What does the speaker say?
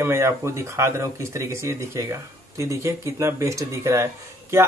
मैं आपको दिखा दे रहा हूँ किस तरीके से ये दिखेगा। तो ये देखिए कितना बेस्ट दिख रहा है। क्या।